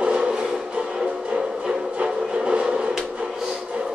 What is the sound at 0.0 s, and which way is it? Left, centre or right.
Music, right.